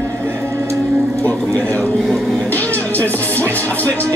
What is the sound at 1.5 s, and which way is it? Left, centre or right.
Speech, left.